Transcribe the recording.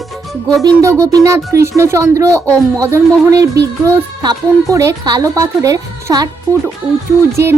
গোবিন্দ, গোপীনাথ, কৃষ্ণচন্দ্র ও মদনমোহনের বিগ্রহ স্থাপন করে কালো পাথরের 60 ফুট উঁচু যে